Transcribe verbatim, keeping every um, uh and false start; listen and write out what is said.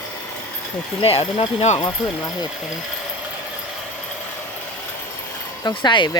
เดี๋ยวสิแล้วเด้อเนาะพี่น้องว่าเพื่อนว่าเห็ดกันเลย ต้องใส่แบบ